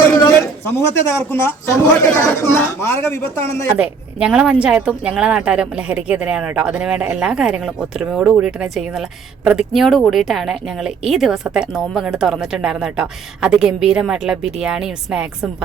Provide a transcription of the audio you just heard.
സമൂഹത്തെ തകർക്കുന്ന മാരക വിപത്താണെന്ന്. അതെ, ഞങ്ങളെ പഞ്ചായത്തും ഞങ്ങളെ നാട്ടുകാരും ലഹരിക്കെതിരെയാണ് കേട്ടോ. അതിനുവേണ്ട എല്ലാ കാര്യങ്ങളും ഒത്തൊരുമയോട് കൂടിയിട്ട് തന്നെ ചെയ്യുന്നുള്ള പ്രതിജ്ഞയോട് കൂടിയിട്ടാണ് ഞങ്ങൾ ഈ ദിവസത്തെ നോമ്പ് അങ്ങോട്ട് തുറന്നിട്ടുണ്ടായിരുന്നത് കേട്ടോ. അത് ഗംഭീരമായിട്ടുള്ള ബിരിയാണിയും സ്നാക്സും.